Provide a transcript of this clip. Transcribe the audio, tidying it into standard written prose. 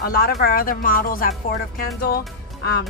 A lot of our other models at Ford of Kendall,